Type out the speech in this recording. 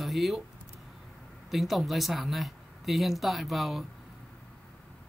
Hữu, tính tổng tài sản này thì hiện tại vào.